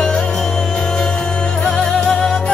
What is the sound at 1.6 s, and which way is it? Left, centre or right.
Music, centre.